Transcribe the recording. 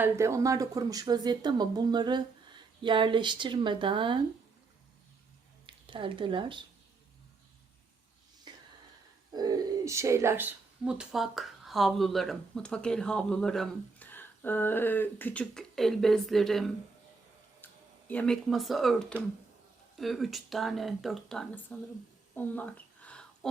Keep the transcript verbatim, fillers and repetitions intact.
Onlar da kurumuş vaziyette ama bunları yerleştirmeden teldeler. Ee, şeyler, mutfak havlularım, mutfak el havlularım, e, küçük el bezlerim, yemek masa örtüm, üç tane, dört tane sanırım onlar.